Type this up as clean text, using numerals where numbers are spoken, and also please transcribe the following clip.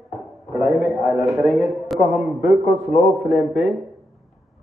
कढ़ाई में oil add करेंगे। तो हम बिल्कुल स्लो फ्लेम पे।